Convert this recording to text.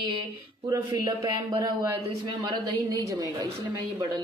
ये पूरा फिलअप है, भरा हुआ है, तो इसमें हमारा दही नहीं जमेगा, इसलिए मैं ये बड़ा।